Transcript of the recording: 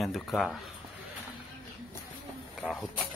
Do carro. Carro.